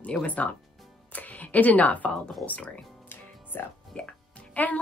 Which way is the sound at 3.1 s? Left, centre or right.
Left.